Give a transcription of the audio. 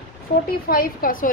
45 का, सॉरी।